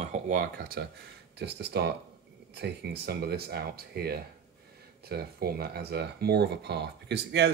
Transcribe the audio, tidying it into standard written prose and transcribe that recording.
My hot wire cutter just to start taking some of this out here to form that as a more of a path, because yeah,